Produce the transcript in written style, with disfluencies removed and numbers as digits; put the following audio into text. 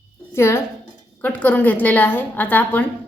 केळ कट करून घेतलेलं आहे. आता आपण.